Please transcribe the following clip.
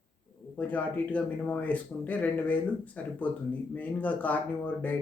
కొంచెం అటు ఇటుగా మినిమం వేసుకుంటే 2000 సరిపోతుంది. మెయిన్గా కార్నివోర్ డైట్.